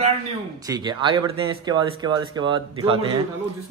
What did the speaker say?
Brand new. ठीक है, आगे बढ़ते हैं। इसके बाद दिखाते हैं।